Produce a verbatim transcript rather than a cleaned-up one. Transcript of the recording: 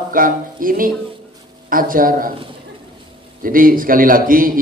Ini ajaran. Jadi sekali lagi.